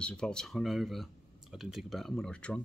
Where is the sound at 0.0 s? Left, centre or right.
Centre.